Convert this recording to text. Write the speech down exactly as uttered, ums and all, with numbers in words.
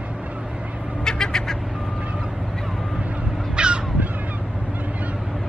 (no speech)